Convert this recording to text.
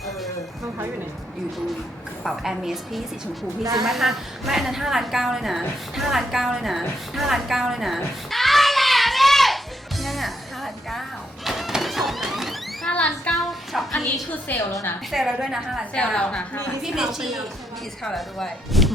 รองเท้าอยู่ไหน อยู่ตรงกระเป๋า Hermes พี่สีชมพูพี่ซื้อมาห้าไม่อันนั้น5.9 ล้านเลยนะ5.9 ล้านเลยนะ5.9 ล้านเลยนะเนี่ย5.9 ล้าน 5.9 ล้าน ช็อป อันนี้คือเซลล์แล้วนะ เซลล์แล้วด้วยนะ5 ล้าน เซลล์แล้วนะ มีพี่เพชชี่มี discount แล้วด้วย